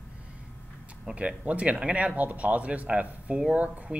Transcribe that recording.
Okay, once again, I'm going to add up all the positives. I have 4 queen.